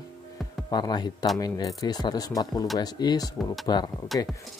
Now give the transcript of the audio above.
Warna hitam ini, jadi 140 PSI 10 bar. Oke.